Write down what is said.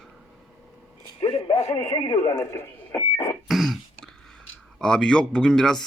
Dedim ben seni işe gidiyor zannettim. Abi yok, bugün biraz.